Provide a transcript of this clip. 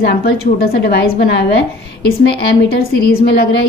Example छोटा सा device बनाया हुआ है, इसमें एमीटर सीरीज में लग रहा है।